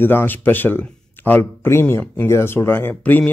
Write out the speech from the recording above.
இதுதான் special all premium இங்கே சொல்கிறாங்க. ப்ரீமியம்.